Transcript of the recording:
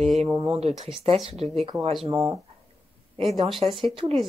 Les moments de tristesse ou de découragement et d'en chasser tous les